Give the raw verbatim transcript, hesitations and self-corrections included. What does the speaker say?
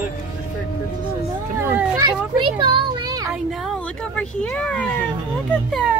Look, come on. Guys, quick all in. I know. Look over here. Look at that.